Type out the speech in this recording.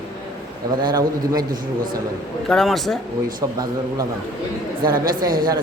এবার এরা হুদুদি মাইতে শুরু করছে আমার। কারা মারছে? ওই সব বাজারগুলো আমার যারা বেচে যারা।